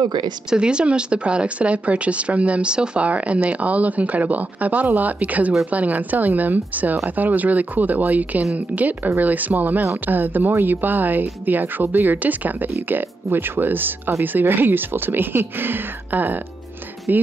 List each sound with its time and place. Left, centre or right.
0.0 s speech: right
0.5 s speech: centre